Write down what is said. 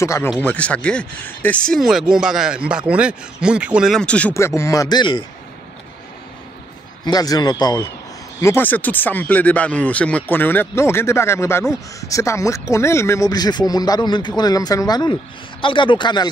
Kamyon pou m wè kisa k gen. E si m wè gen yon bagay m pa konnen, moun ki konnen l lan m toujou prè pou m mande l. M pral di yon lòt pawòl. Nou panse tout sa m plede ba nou yo, se mwen ki konnen yo nèt? Non, gen de bagay mwen ba nou, se pa mwen ki konnen l, men m oblije fè yon moun ba nou l, moun ki konnen l lan m fè nou ba nou l. Al gade yon kanal.